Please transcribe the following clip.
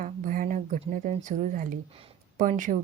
भयानक घटनेतून सुरू झाली. पण शेवटी.